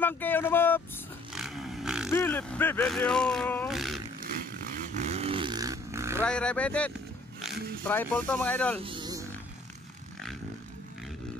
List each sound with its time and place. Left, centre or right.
0.0 s vehicle: centre
1.3 s a sound: centre
2.0 s speech: centre
4.7 s vehicle: right; by 6.2 s centre
6.2 s speech: centre
8.8 s music: centre